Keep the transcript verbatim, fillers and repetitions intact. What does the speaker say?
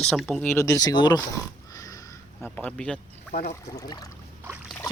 sampung kilo din siguro. Napakabigat. Paano?